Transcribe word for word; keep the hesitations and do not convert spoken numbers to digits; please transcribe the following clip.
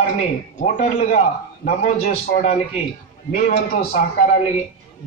వారిని ఓటర్లుగా నమోదు చేసుకోవడానికి మీ వంతు సహకారాన్ని.